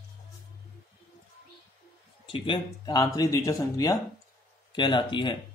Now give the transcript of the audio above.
ठीक है, आंतरिक द्वितीयक संक्रिया कहलाती है।